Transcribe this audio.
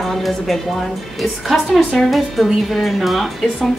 Calendar is a big one. It's customer service, believe it or not, is something.